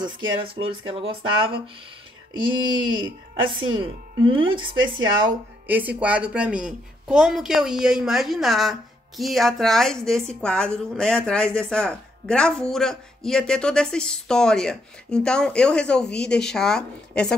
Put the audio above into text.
Que eram as flores que ela gostava. E, assim, muito especial esse quadro para mim. Como que eu ia imaginar que atrás desse quadro, né, atrás dessa gravura, ia ter toda essa história? Então, eu resolvi deixar essa